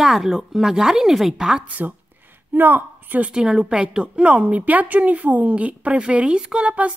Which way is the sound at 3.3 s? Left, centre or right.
Centre.